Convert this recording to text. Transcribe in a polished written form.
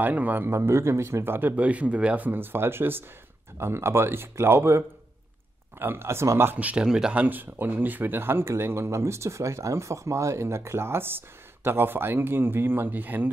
Man möge mich mit Wattebällchen bewerfen, wenn es falsch ist. Aber ich glaube, also man macht einen Stern mit der Hand und nicht mit den Handgelenken. Und man müsste vielleicht einfach mal in der Class darauf eingehen, wie man die Hände